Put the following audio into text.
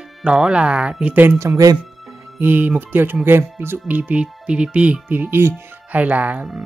Đó là ghi tên trong game, ghi mục tiêu trong game, ví dụ đi PvP, PvE hay là.